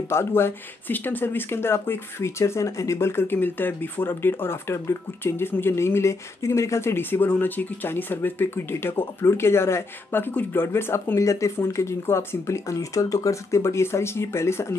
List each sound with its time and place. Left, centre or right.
0.1 s speech: left